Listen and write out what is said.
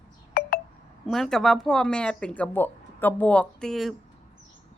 เหมือนกับว่าพ่อแม่เป็นกระบอกที่